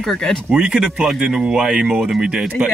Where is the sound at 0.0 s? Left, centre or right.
Centre.